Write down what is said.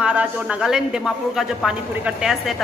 हमारा जो नागालैंड दीमापुर का जो पानी पूरी का टेस्ट है।